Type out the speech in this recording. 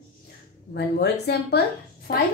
One more example, 5.